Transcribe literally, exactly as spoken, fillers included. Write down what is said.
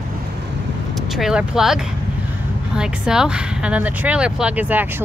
Trailer plug, like so. And then the trailer plug is actually